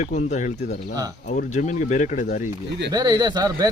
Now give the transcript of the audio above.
ಬೇಕು ಅಂತ ಹೇಳ್ತಿದಾರಲ್ಲ, ಅವ್ರ ಜಮೀನಿಗೆ ಬೇರೆ ಕಡೆ ದಾರಿ ಇದೆಯಾ? ಬೇರೆ ಇದೆ ಸರ್, ಬೇರೆ.